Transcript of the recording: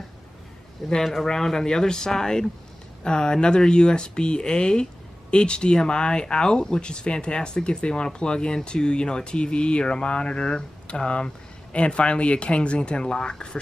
And then around on the other side, another USB-A, HDMI out, which is fantastic if they want to plug into, you know, a TV or a monitor. And finally a Kensington lock for